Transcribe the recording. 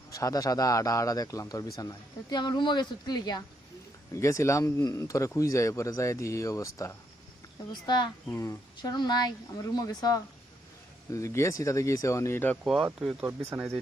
সাদা সাদা আডা আডা দেখলাম তোর বিছানায়। তো তুই আমার রুমও গেছ কি লিগা? গেছিলাম তোরে খুঁজ যায়, পরে যাই দিহি অবস্থা। অবস্থা? হুম। শরম নাই, আমার রুমও গেছ? গেছি তাতে গেছে অনি এটা ক তুই তোর বিছানায় যে।